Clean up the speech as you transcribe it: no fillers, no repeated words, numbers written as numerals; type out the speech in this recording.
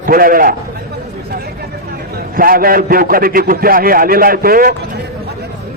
थोड्या वेळा सागर देवकातेची कुस्ती आहे, आलेला आहे तो.